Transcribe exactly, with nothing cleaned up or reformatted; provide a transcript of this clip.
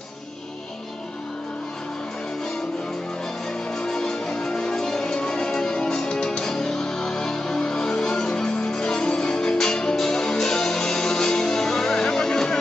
(no speech)